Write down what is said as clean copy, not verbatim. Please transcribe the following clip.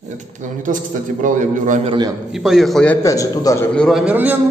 Этот унитаз, кстати, брал я в Леруа Мерлен. И поехал я опять же туда же, в Леруа Мерлен.